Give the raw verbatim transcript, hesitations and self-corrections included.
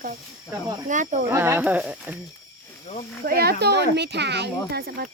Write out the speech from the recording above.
งาโตน ก็ยาโตนไม่ถ่ายทาสะบัด.